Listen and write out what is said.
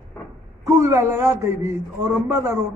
Kuwii baa lagaa qaybiyey Oromadan oo.